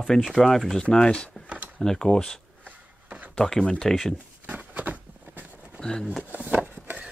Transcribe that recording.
Inch drive, which is nice, and of course documentation. And